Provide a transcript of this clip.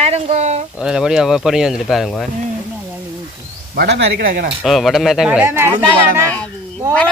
பாருங்கோ. நல்லபடியாக பொரிஞ்சு வந்துட்டு பாருங்க. வடை மாதிரி கிடக்குண்ணா. ஓ, வடை மாதிரி தான் கிடக்கு.